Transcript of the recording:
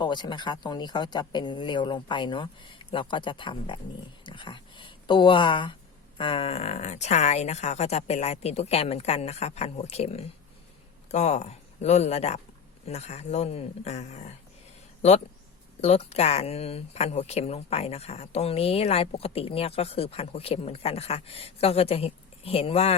ใช่ไหมคะ ตรงนี้เขาจะเป็นเรียวลงไปเนาะเราก็จะทำแบบนี้นะคะ ตัว ชายนะคะ ก็จะเป็นลายตีนตุ๊กแกเหมือนกันนะคะ พันหัวเข็ม ก็ล่นระดับนะคะล่น ลดการพันหัวเข็มลงไปนะคะ ตรงนี้ลายปกติเนี่ยก็คือพันหัวเข็มเหมือนกันนะคะ ก็จะเห็นว่า